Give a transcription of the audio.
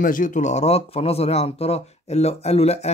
جئت لأراك. فنظر إلى عنترة قال له لا.